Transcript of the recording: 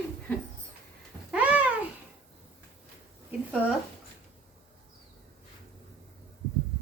กินเฝอ